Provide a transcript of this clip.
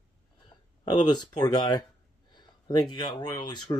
I love this poor guy. I think he got royally screwed.